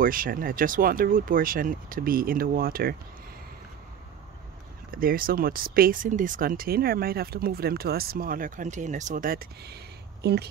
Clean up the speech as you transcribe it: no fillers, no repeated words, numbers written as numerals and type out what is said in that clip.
Portion. I just want the root portion to be in the water. But there's so much space in this container, I might have to move them to a smaller container so that in